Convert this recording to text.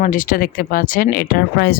ড্রেসটা দেখতে পাচ্ছেন, এটার প্রাইস।